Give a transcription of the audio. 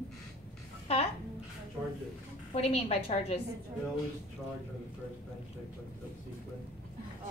Huh? Charges. What do you mean by charges? They always charge on the first bank check, but subsequent.